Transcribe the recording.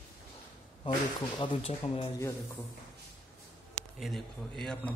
آہ دیکھو، آہ دوجا کمرہ جی، آہ دیکھو، ایہہ دیکھو، ایہہ اپنا۔